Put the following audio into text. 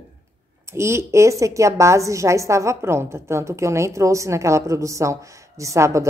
E esse aqui, a base já estava pronta, tanto que eu nem trouxe naquela produção de sábado.